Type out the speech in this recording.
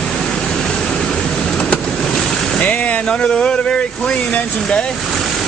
And under the hood, a very clean engine bay.